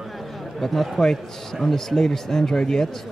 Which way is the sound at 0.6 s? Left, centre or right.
Centre.